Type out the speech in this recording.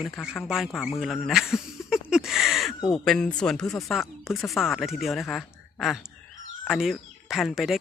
นะคะ ข้างบ้านขวามือเราเนี่ยนะ ปลูกเป็นสวนพฤกษศาสตร์เลยทีเดียวนะคะอ่ะ อันนี้แผ่นไปได้